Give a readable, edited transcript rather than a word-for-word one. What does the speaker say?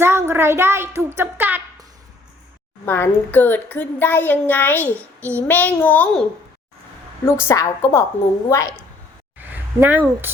สร้างรายได้ถูกจำกัด มันเกิดขึ้นได้ยังไง อีแม่งง ลูกสาวก็บอกงงด้วย นั่ง